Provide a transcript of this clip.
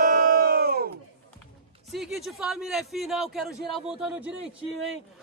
Seguinte, família, é final, quero geral voltando direitinho, hein?